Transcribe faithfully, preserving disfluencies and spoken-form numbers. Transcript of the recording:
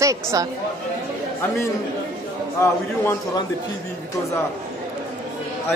Six. I mean, uh, we didn't want to run the P B because uh, I